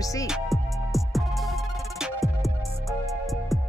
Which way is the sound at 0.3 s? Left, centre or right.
Centre.